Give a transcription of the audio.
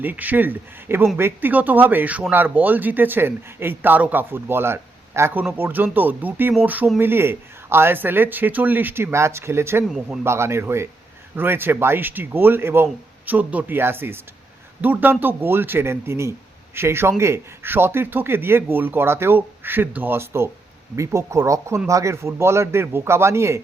League shield এবং ব্যক্তিগতভাবে সোনার বল জিতেছেন এই তারকা ফুটবলার। এখনও পর্যন্ত দুটি মরশুম মিলিয়ে আইএসএলে 46টি ম্যাচ খেলেছেন মোহনবাগানের হয়ে। রয়েছে 22টি গোল এবং 14টি অ্যাসিস্ট। দুর্দান্ত গোল চেনেন তিনি, সেই সঙ্গে সতীর্থকে দিয়ে গোল করাতেও সিদ্ধহস্ত। বিপক্ষ রক্ষণভাগের ফুটবলারদের বোকা বানিয়ে।